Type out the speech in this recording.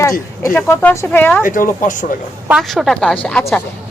এটা কত আসে ভাইয়া? এটা হলো 500 টাকা। 500 টাকা আসে। আচ্ছা।